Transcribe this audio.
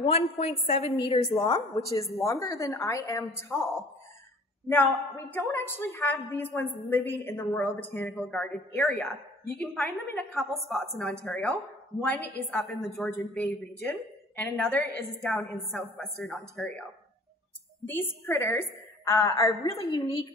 1.7 meters long, which is longer than I am tall. Now, we don't actually have these ones living in the Royal Botanical Garden area. You can find them in a couple spots in Ontario. One is up in the Georgian Bay region, and another is down in southwestern Ontario. These critters are really unique.